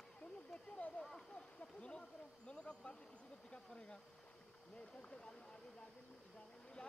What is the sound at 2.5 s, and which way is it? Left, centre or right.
Speech, centre.